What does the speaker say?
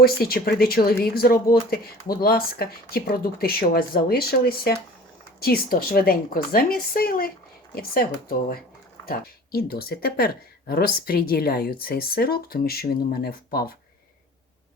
Гості, чи прийде чоловік з роботи, будь ласка, ті продукти, що у вас залишилися, тісто швиденько замісили, і все готове. Так, і досить. Тепер розподіляю цей сирок, тому що він у мене впав.